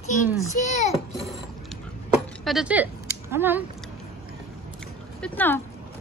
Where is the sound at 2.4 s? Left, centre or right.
Centre.